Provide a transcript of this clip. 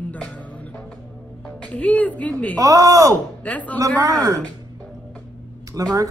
Down. He is getting it. Oh, that's Laverne. Laverne.